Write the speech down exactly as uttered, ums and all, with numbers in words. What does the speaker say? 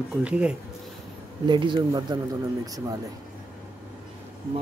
बिल्कुल ठीक है। लेडीज़ और मर्दाना दोनों मिक्स माल है।